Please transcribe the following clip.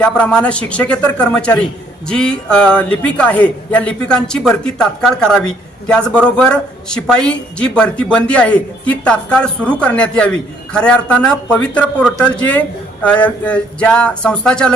त्याप्रमाणे शिक्षकेतर कर्मचारी जी लिपिक आहे या लिपिकांची भरती तात्काळ करावी. त्याचबरोबर शिपाई जी भरती बंदी आहे ती तात्काळ सुरू करण्यात यावी. खऱ्या अर्थानं पवित्र पोर्टल जे ज्या संस्थाचालक.